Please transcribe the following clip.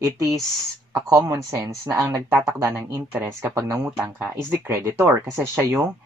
It is a common sense na ang nagtatakda ng interest kapag nangutang ka is the creditor kasi siya yung